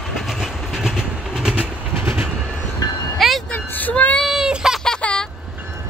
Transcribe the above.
It's the train!